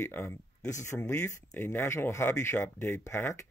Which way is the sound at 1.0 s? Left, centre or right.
Left.